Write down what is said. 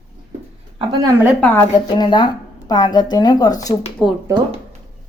അപ്പം നമ്മൾ പാകത്തിന് കുറച്ച് ഉപ്പ് ഇട്ടു.